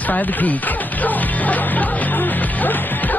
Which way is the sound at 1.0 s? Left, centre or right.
Left.